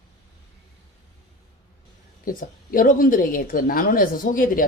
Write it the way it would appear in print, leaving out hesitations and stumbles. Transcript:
그래서 여러분들에게 그 난원에서 소개해드렸.